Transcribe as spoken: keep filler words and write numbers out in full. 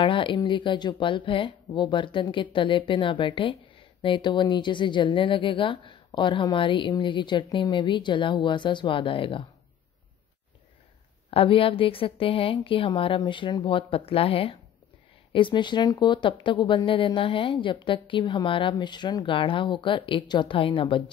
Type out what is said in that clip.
गाढ़ा इमली का जो पल्प है वो बर्तन के तले पे ना बैठे, नहीं तो वो नीचे से जलने लगेगा और हमारी इमली की चटनी में भी जला हुआ सा स्वाद आएगा। अभी आप देख सकते हैं कि हमारा मिश्रण बहुत पतला है। इस मिश्रण को तब तक उबलने देना है जब तक कि हमारा मिश्रण गाढ़ा होकर एक चौथाई ना बच।